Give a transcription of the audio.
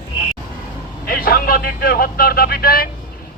এই সাংবাদিকদের হত্যার দাবিতে।